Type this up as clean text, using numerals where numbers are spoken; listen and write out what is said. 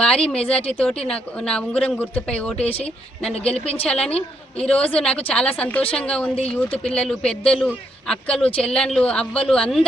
భారీ మెజార్టీతోటి నాకు నా ఉంగరం గుర్తుపై ఓటేసి నన్ను గెలిపించాలని ఈరోజు నాకు చాలా సంతోషంగా ఉంది. యూత్ పిల్లలు, పెద్దలు, అక్కలు, చెల్లెళ్ళు, అవ్వలు అందరూ.